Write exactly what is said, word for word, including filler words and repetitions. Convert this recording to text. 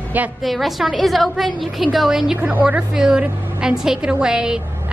Yes, the restaurant is open. You can go in, you can order food and take it away.